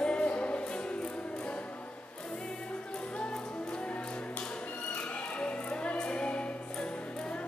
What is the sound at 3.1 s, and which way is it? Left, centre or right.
Music, centre.